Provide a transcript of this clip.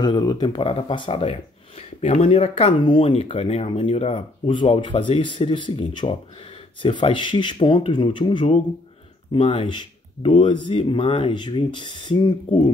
Jogador da temporada passada é. Bem, a maneira canônica, né, a maneira usual de fazer isso seria o seguinte, ó. Você faz X pontos no último jogo, mais 12, mais 25,